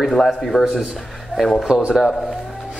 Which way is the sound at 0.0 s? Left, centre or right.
Centre.